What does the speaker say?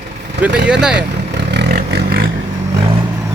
ขึ้นไปยืนเลย